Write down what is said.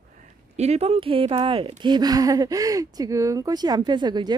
1번 개발 지금 꽃이 안 펴서 그죠?